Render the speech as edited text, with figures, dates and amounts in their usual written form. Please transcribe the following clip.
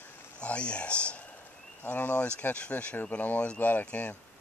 Ah, yes. I don't always catch fish here, but I'm always glad I came.